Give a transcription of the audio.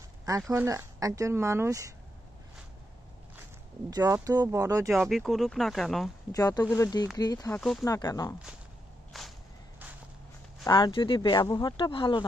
এখন একজন মানুষ যত বড় জবই করুক না কেন, যতগুলো ডিগ্রি থাকুক না কেন, তার যদি ব্যবহারটা ভালো না।